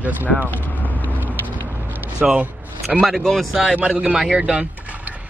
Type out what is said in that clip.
Just now. So I'm about to go inside. I'm about to go get my hair done.